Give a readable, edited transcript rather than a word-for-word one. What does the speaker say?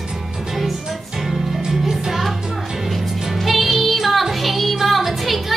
Please, let's get the pit stop. Come on. Hey mama, take a